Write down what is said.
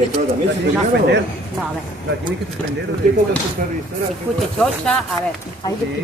No, a ver. La tiene que suspender. Usted como supervisora. Escuche, yo ya, a ver, ahí.